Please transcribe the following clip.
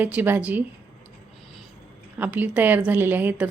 याची भाजी आपली तयार झालेली आहे. तर.